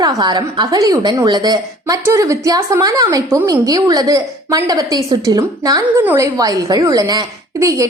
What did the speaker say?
பிராகாரம் அகழியுடன் உள்ளது. மற்றொரு வித்தியாசமான அமைப்பும் இங்கே உள்ளது. மண்டபத்தை சுற்றிலும் 4 நுழைவாயில்கள் உள்ளன. இது